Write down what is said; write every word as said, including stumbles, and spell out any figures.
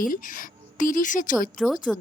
তিরিশে চৈত্র।